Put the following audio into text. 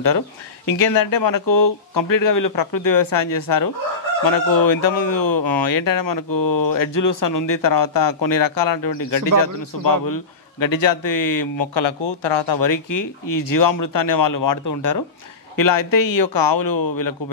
ఉంటారు. ఇంకేంటంటే మనకు కంప్లీట్గా వీళ్ళు ప్రకృతి వ్యవసాయం చేస్తారు. మనకు ఇంతకుముందు ఏంటంటే మనకు ఎడ్జులూస్ అని ఉంది, తర్వాత కొన్ని రకాలైనటువంటి గడ్డి జాతులు సుబాబుల్ గడ్డి జాతి మొక్కలకు, తర్వాత వరికి ఈ జీవామృతాన్ని వాళ్ళు వాడుతూ ఉంటారు. ఇలా అయితే ఈ యొక్క ఆవులు వీళ్ళకు.